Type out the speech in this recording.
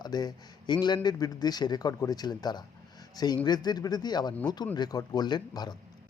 ইংল্যান্ডের বিরুদ্ধে সে রেকর্ড করেছিলেন তারা। সেই ইংরেজদের বিরুদ্ধে আবার নতুন রেকর্ড গড়লেন ভারত।